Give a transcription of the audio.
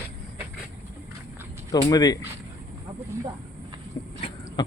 9.